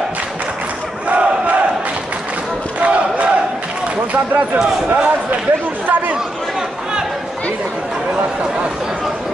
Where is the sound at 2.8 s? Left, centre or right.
Right.